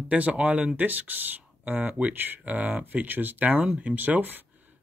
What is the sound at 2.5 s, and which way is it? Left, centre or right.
Speech, right.